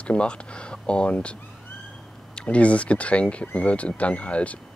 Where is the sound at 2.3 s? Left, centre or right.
Left.